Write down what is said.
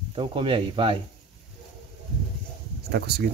Então come aí, vai. Você tá conseguindo?